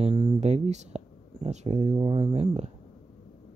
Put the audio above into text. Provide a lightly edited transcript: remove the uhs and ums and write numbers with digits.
And babysat. That's really all I remember.